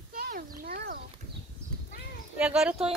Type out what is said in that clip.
E agora eu tô